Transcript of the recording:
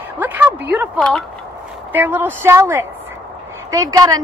Look how beautiful their little shell is. They've got a